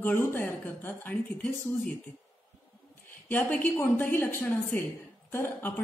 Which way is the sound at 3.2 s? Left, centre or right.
Left.